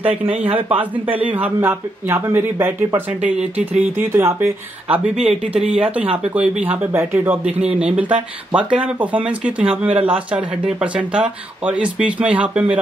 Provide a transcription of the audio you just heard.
है कि नहीं। यहाँ पे 5 दिन पहले यहाँ पे मेरी बैटरी परसेंटेज 83 थी, तो यहाँ पे अभी भी 83 है, तो यहाँ पे कोई भी यहाँ पे बैटरी ड्रॉप देखने को नहीं मिलता है। बात करें यहाँ पे परफॉर्मेंस की, तो यहाँ पे मेरा लास्ट चार्ज 100% था और इस बीच में यहाँ पे मेरा